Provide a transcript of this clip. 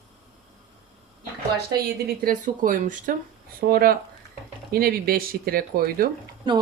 İlk başta 7 litre su koymuştum. Sonra yine bir 5 litre koydum.